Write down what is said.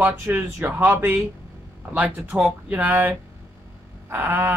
Watches, your hobby. I'd like to talk, you know.